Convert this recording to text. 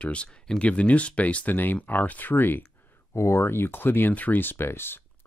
And give the new space the name R3, or Euclidean 3 space.